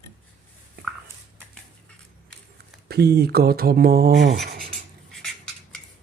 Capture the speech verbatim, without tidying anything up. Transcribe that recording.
พี่กทม.